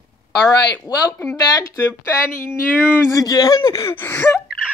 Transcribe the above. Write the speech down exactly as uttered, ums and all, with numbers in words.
Alright, welcome back to Penny News again.